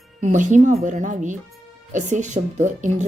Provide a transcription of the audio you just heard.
महिमा वर्णावी असे शब्द.